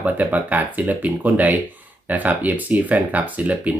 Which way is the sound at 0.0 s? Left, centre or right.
Right.